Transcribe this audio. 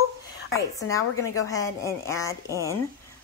All right, so now we're gonna go ahead and add in